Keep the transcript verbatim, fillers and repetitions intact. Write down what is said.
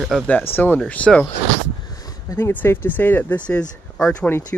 Of that cylinder. So I think it's safe to say that this is R twenty-two.